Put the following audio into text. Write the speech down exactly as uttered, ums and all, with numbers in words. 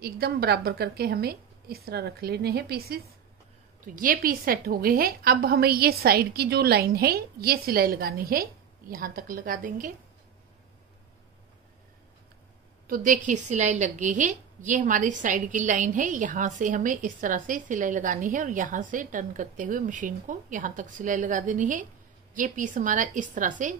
एकदम बराबर करके हमें इस तरह रख लेने हैं पीसेस। तो ये पीस सेट हो गए हैं। अब हमें ये साइड की जो लाइन है ये सिलाई लगानी है, यहाँ तक लगा देंगे। तो देखिए सिलाई लग गई है। ये हमारी साइड की लाइन है, यहाँ से हमें इस तरह से सिलाई लगानी है और यहाँ से टर्न करते हुए मशीन को यहाँ तक सिलाई लगा देनी है। ये पीस हमारा इस तरह से।